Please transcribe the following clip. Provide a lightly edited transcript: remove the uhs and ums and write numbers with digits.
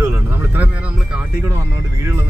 നമ്മൾ ഇത്രയും നേരം നമ്മൾ കാട്ടിൽ കൂടെ വന്നുകൊണ്ട് വീടുകളൊന്നും.